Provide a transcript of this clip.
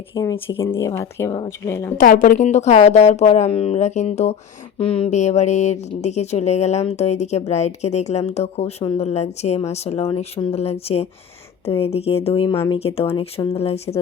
আমি চিকেন দিয়ে ভাত খেয়ে চলে এলাম। তারপরে কিন্তু খাওয়া দাওয়ার পর আমরা কিন্তু বিয়ে বাড়ির দিকে চলে গেলাম। তো এদিকে ব্রাইডকে দেখলাম, তো খুব সুন্দর লাগছে, মাশাআল্লাহ অনেক সুন্দর লাগছে। তো এদিকে দুই মামিকে তো অনেক সুন্দর লাগছে। তো।